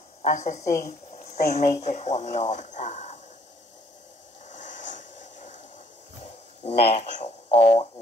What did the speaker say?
I said, see, they make it for me all the time. Natural, all.